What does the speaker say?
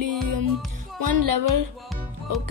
One level.